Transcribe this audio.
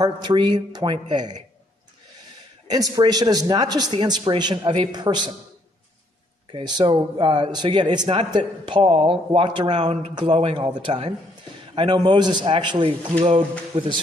Part 3, point A. Inspiration is not just the inspiration of a person. Okay, so again, it's not that Paul walked around glowing all the time. I know Moses actually glowed with his